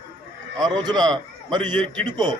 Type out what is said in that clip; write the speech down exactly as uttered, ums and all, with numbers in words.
ఆ రోజున మరి ఏ టిడ్కో.